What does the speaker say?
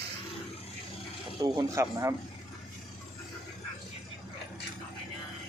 ประตูคนขับนะครับ